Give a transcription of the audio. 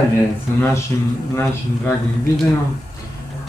Dalje sa našim dragim videom.